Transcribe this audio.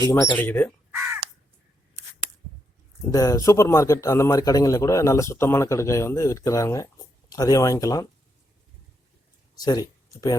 அதிகமாக கிடைக்குது. இந்த சூப்பர் மார்க்கெட் அந்த மாதிரி கடைகளில் கூட நல்ல சுத்தமான கடுக்காய் வந்து விற்கிறாங்க, அதையும் வாங்கிக்கலாம். சரி, இப்போ.